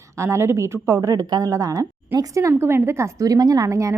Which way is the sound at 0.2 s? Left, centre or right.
Right.